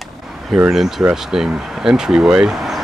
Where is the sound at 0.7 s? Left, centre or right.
Centre.